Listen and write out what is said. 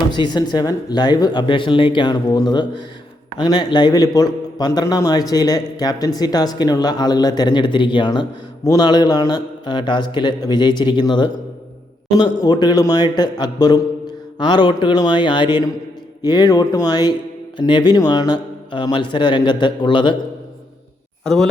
Season 7 live അപ്ഡേഷനിലേക്കാണ് പോകുന്നത്. അങ്ങനെ ലൈവിൽ ഇപ്പോൾ 12-ാം ആഴ്ചയിലെ ക്യാപ്റ്റൻസി ടാസ്കിനുള്ള ആളുകളെ തിരഞ്ഞെടുത്തിരിക്കുകയാണ്. മൂന്നാളുകളാണ് ടാസ്കിൽ വിജയിച്ചിരിക്കുന്നത്. 3 വോട്ടുകളുമായിട്ട് അക്ബറും 6 വോട്ടുകളുമായി ആര്യനും 7 വോട്ടുമായി നെവിനുമാണ് മത്സര രംഗത്ത് ഉള്ളത്. അതുപോലെ.